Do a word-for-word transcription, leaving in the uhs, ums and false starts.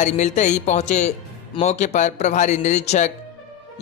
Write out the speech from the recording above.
मिलते ही पहुंचे मौके पर प्रभारी निरीक्षक।